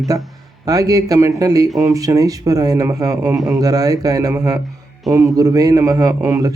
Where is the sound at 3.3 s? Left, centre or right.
Centre.